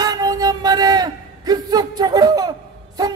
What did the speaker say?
5년 만에 급속적으로.